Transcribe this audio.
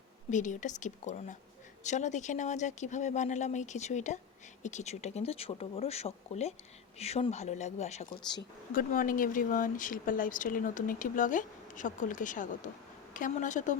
ভিডিওটা স্কিপ করো না। চলো দেখে নেওয়া যাক কীভাবে বানালাম এই খিচুড়িটা। এই খিচুড়িটা কিন্তু ছোট বড় সকলে ভীষণ ভালো লাগবে আশা করছি। Good morning everyone, Shilpa লাইফস্টাইলের নতুন একটি ব্লগে সকলকে স্বাগত। কেমন আছো তোমরা?